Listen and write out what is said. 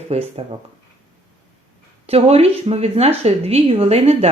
Виставок. Цьогоріч ми відзначили дві ювілейні дати.